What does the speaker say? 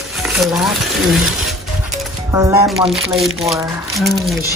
Lucky. Lemon flavor. Ah, may.